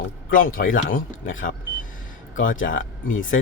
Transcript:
กล้องถอยหลังนะครับ ก็จะมีเซ